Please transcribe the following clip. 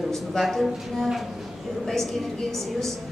Основател на Европейския енергиен съюз.